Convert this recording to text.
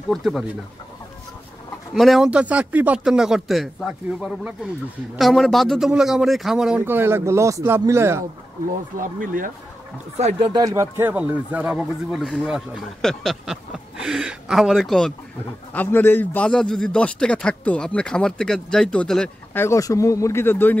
করতে পারি না। মানে এখন তো চাকরি পারতেন না করতে, চাকরিও পারবো না, কোনো কিছুই না। তার মানে বাধ্যতামূলক আমার এই খামার অন করাই লাগবে, লস লাভ মিলায়া। লস লাভ মিলিয়া চারটা ডাল ভাত খেয়ে পারলে হয়েছে, আর আমাকে জীবনে কোনো আশা নেই। আমারে কন, আপনার এই বাজার যদি 10 টাকা থাকতো, আপনার খামার থেকে যাইতো, তাহলে 1100 মুরগিতে দৈনিক।